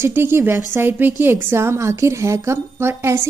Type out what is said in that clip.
की वेबसाइट पे कि एग्ज़ाम आखिर है कब। और ऐसे।